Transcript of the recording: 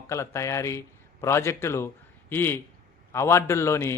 మొక్కల తయారీ ప్రాజెక్టులు ఈ అవార్డుల్లోని.